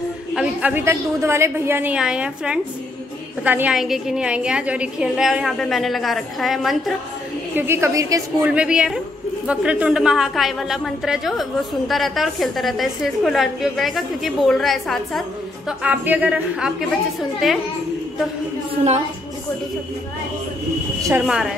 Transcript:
अभी तक दूध वाले भैया नहीं आए हैं फ्रेंड्स, पता नहीं आएंगे कि नहीं आएंगे आज। और ये खेल रहा है और यहाँ पे मैंने लगा रखा है मंत्र, क्योंकि कबीर के स्कूल में भी है वक्रतुंड महाकाय वाला मंत्र है जो वो सुनता रहता है और खेलता रहता है, इसलिए इसको लर्न भी हो जाएगा क्योंकि बोल रहा है साथ साथ। तो आप भी अगर आपके बच्चे सुनते हैं तो सुनाओ। शर्मा रहा है।